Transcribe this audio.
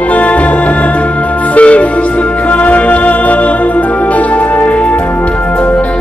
Man feels the cold.